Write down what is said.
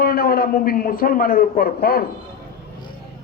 মুমিন মুসলমানের উপর ফরজ।